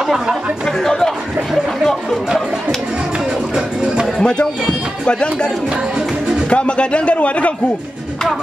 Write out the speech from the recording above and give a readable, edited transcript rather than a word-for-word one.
Majan kadangar kama kadangarwa dukanku.